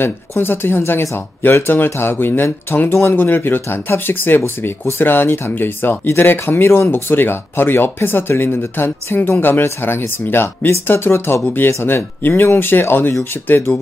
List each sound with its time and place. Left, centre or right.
0.0 s speech: left